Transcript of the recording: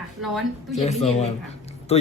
ร้อนตู้เย็นไม่เย็นเลยค่ะ ตู้